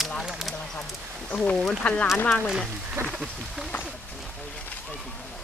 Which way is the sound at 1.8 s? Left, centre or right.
Centre.